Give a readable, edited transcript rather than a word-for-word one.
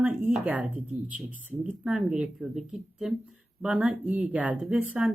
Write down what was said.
Bana iyi geldi diyeceksin. Gitmem gerekiyordu, gittim. Bana iyi geldi ve sen